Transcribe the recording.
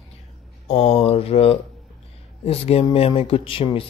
और इस गेम में हमें कुछ।